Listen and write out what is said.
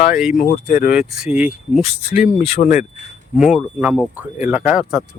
এই মুহূর্তে রয়েছি মুসলিম মিশনের মোড় নামক এলাকায়, অর্থাৎ